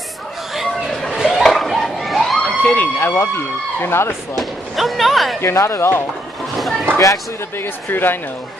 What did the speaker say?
I'm kidding. I love you. You're not a slut. I'm not. You're not at all. You're actually the biggest prude I know.